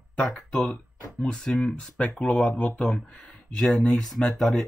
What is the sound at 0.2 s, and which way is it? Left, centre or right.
Speech, centre.